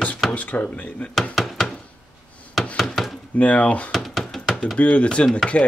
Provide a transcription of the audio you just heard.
Just force carbonating it. Now, the beer that's in the keg